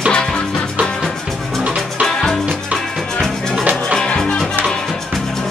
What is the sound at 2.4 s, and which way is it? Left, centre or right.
Music, right.